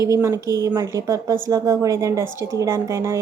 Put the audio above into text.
ఇవి మనకి మల్టీపర్పస్ లాగా కూడా ఏదైనా డస్ట్ తీయడానికైనా.